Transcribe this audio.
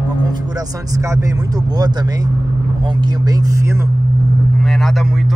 Uma configuração de escape aí muito boa também. Um ronquinho bem fino. Não é nada muito